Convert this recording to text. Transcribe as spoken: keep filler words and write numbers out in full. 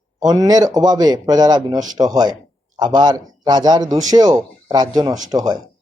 অন্যের অভাবে প্রজারা বিনষ্ট হয়, আবার রাজার দোষেও রাজ্য নষ্ট হয়।